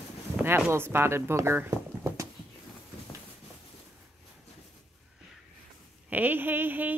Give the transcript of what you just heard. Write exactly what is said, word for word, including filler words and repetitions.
That little spotted booger. Hey, hey, hey,